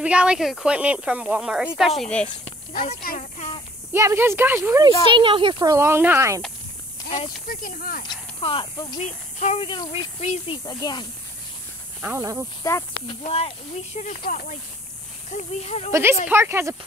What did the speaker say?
We got like equipment from Walmart, especially this. We got like ice packs. Yeah, because guys, we're gonna be staying out here for a long time. And it's freaking hot. Hot, but how are we gonna refreeze these again? I don't know. That's what we should have brought, like, because we had. But this park has a